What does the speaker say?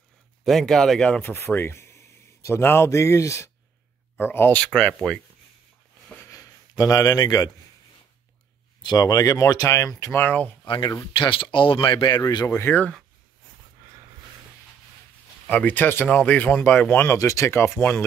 Thank God I got them for free. So now these are all scrap weight. They're not any good. So when I get more time tomorrow, I'm going to test all of my batteries over here. I'll be testing all these one by one. I'll just take off one.